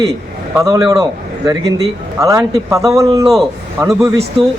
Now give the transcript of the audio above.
పదవులు ఇవ్వడం జరిగింది. అలాంటి పదవుల్లో అనుభవిస్తూ.